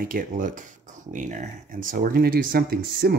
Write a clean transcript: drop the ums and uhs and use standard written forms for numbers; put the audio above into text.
Make it look cleaner. And so we're going to do something similar.